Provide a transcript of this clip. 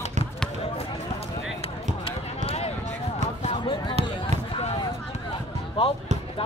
Phúc.